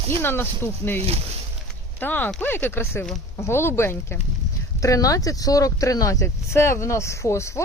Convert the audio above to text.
І на наступний рік. Так, ой, яке красиво. Голубеньке. 13, 40, 13. Це в нас фосфор.